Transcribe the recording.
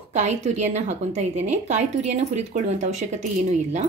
ಕಾಯಿ ತುರಿಯನ್ನು ಹಾಕೊತಾ ಇದ್ದೇನೆ. ಕಾಯಿ ತುರಿಯನ್ನು ಹುರಿದುಕೊಳ್ಳುವಂಥ ಅವಶ್ಯಕತೆ ಏನೂ ಇಲ್ಲ.